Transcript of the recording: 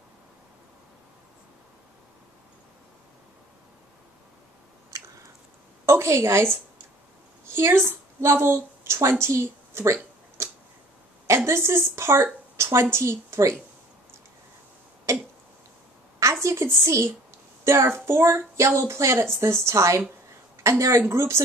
Okay guys, here's level 23. And this is part 23. And as you can see, there are 4 yellow planets this time, and they're in groups of